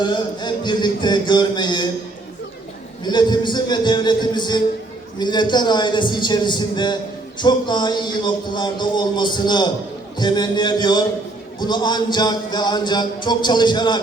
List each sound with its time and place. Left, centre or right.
0.0 s a man's voice: centre
3.0 s a man's voice: centre